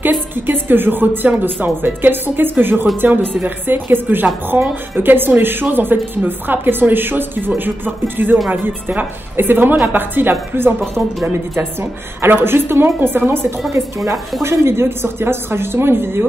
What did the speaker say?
Qu'est-ce que je retiens de ça en fait? Qu'est-ce que je retiens de ces versets? Qu'est-ce que j'apprends? Quelles sont les choses en fait qui me frappent? Quelles sont les choses que je vais pouvoir utiliser dans ma vie, etc. Et c'est vraiment la partie la plus importante de la méditation. Alors justement, concernant ces trois questions-là, la prochaine vidéo qui sortira, ce sera justement une vidéo.